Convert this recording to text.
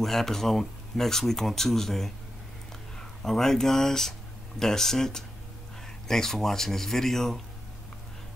What happens on next week on Tuesday. Alright guys, that's it. Thanks for watching this video.